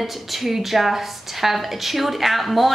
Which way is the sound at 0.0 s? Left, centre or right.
Centre.